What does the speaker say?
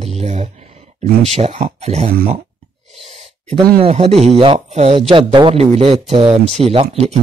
المنشأة الهامة. إذن هذه هي، جاء الدور لولاية مسيلة.